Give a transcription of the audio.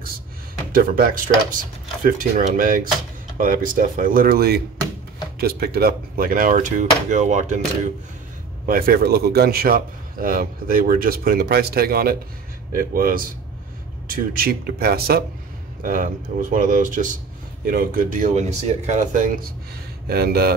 Different back straps, 15 round mags, all that happy stuff. I literally just picked it up like an hour or two ago, walked into my favorite local gun shop. They were just putting the price tag on it. It was too cheap to pass up. It was one of those just, you know, good deal when you see it kind of things. And